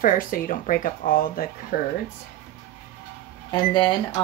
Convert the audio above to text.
First, so you don't break up all the curds. And then